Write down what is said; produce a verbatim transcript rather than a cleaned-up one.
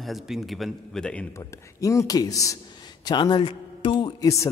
Has been given with the input. In case channel two is